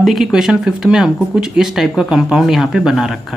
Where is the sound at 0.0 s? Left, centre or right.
Centre.